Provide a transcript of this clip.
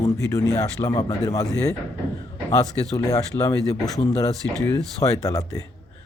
Video নিয়ে আসলাম আপনাদের মাঝে। আজকে চলে আসলাম এই যে বসুন্ধরা সিটির ছয়তলাতে।